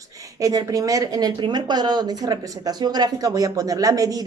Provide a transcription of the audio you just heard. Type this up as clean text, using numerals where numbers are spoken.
En el primer cuadrado donde dice representación gráfica voy a poner la medida.